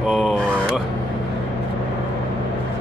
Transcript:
Oo.